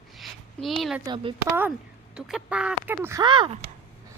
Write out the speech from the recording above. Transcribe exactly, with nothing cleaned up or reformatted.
นี่เราจะไปป้อนตุ๊กตากันค่ะ